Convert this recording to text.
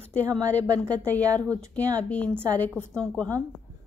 कोफ्ते हमारे बनकर तैयार हो चुके हैं। अभी इन सारे कोफ्तों को हम।